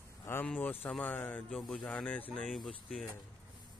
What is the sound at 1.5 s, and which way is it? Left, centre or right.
Speech, centre.